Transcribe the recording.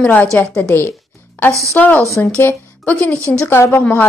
Müraciətdə deyib. Əfsuslar olsun ki, bu gün 2-ci Qarabağ müharibəsi.